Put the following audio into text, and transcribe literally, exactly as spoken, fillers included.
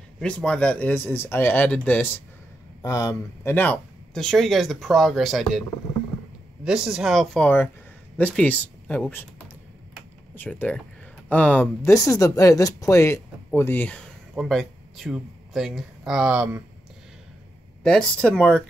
The reason why that is, is I added this. Um, and now, to show you guys the progress I did, this is how far this piece, oh, oops, that's right there. Um, this is the, uh, this plate, or the one by two thing, um, that's to mark